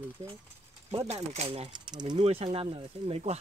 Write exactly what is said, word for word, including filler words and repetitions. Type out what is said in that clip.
Mình sẽ bớt lại một cành này và mình nuôi sang năm là sẽ lấy quả.